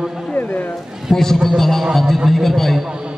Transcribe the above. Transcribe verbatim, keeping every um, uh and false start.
कोई सफलता अर्जित नहीं कर पाई।